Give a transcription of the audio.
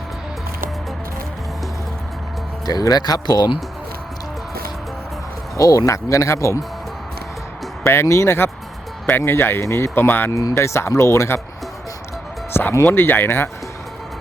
เจอแล้วครับผม โอ้หนักเหมือนกันนะครับผม แปลงนี้นะครับ แปลงใหญ่ๆนี้ประมาณได้3 โลนะครับ3ม้วนใหญ่ๆนะฮะ